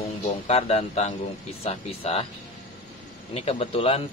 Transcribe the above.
Bongkar dan tanggung pisah-pisah. Ini kebetulan